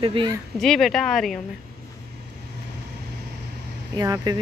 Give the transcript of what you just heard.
पे भी है। जी बेटा, आ रही हूँ मैं। यहाँ पे भी।